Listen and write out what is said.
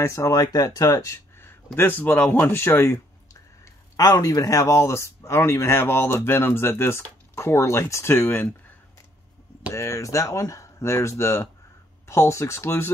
I like that touch. But this is what I wanted to show you. I don't even have all this. I don't even have all the Venoms that this correlates to. And there's that one. There's the Pulse exclusive.